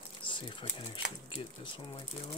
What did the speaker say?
Let's see if I can actually get this one like the other.